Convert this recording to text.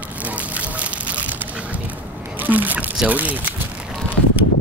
Này. Đi. Ừ. Giấu đi.